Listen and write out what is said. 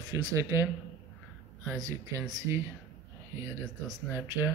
Few seconds, as you can see, here is the Snapchat.